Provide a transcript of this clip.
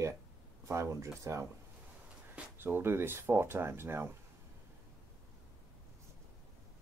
Get 500 thou. So we'll do this 4 times now.